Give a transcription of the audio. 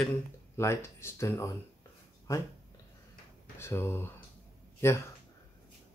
Light is turned on, right? So yeah.